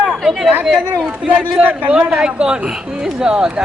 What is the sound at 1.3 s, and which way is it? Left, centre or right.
Speech, right.